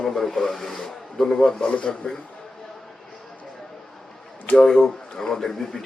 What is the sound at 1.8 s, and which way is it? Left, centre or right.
Speech, left.